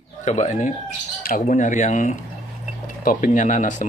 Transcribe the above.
Coba ini, aku mau nyari yang toppingnya nanas.